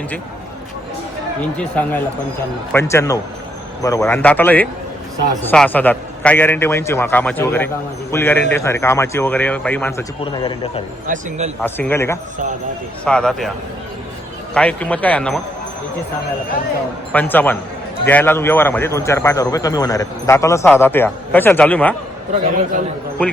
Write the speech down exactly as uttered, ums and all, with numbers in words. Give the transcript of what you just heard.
यांची? यांचे सांगायला पंच्याण्णव. पंच्याण्णव, बरोबर. आणि दाताला हे? सहा. सहा सहा दात. काय गॅरंटी म्हणजे मग कामाची वगैरे? कामाची. फुल गॅरंटी असणार आहे कामाची वगैरे, बाई माणसाची पूर्ण गॅरंटी असणार आहे. हा सिंगल. हा सिंगल आहे का? सहा दहा ते. सहा दात या. काय किंमत काय यांना मग? यांचे सांगायला पंचावन्न. पंचावन्न. द्यायला अजून व्यवहारामध्ये दोन चार पाच हजार रुपये कमी होणार आहेत. दाताला सहा दात या. कशाला चालू आहे मग? फुल.